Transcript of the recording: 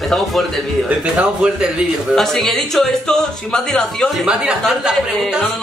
Empezamos fuerte el vídeo. Empezamos fuerte el vídeo, pero así que dicho esto, sin más dilación, sin más dilación, las preguntas.